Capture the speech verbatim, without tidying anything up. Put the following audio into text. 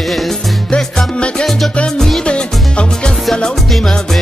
Déjame que yo te mire, aunque sea la última vez.